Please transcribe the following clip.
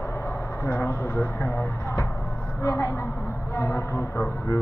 यहाँ तो देखें आप, मेट्रो का व्यू।